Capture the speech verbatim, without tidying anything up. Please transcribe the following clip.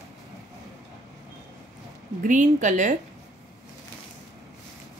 Green color.